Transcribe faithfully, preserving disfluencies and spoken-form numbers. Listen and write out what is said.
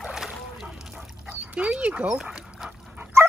There you go.